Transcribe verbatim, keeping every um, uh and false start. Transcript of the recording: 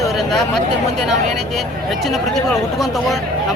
ಇವರಿಂದ ಮತ್ತೆ ಮುಂದೆ ನಾವು ಏನೈತಿ ಹೆಚ್ಚಿನ ಪ್ರತಿಭೆಗಳು ಹುಟ್ಕೊಂತವು. ನಮ್ಮ.